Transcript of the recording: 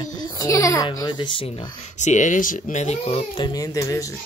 un nuevo destino. Si eres médico, también debes.